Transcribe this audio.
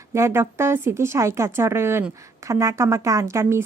และดร.สิทธิชัยกัจเจริญ คณะกรรมการการมี